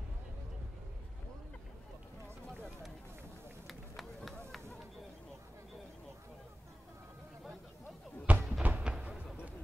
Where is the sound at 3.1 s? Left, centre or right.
Right.